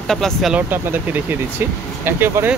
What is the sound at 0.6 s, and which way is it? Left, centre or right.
Speech, right.